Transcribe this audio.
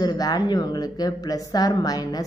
Value உங்களுக்கு plus R minus.